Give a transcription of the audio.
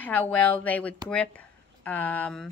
How well they would grip.